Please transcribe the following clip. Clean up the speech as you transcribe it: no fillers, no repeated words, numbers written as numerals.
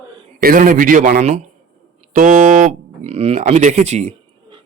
এই ধরনের ভিডিও বানানো। তো আমি দেখেছি।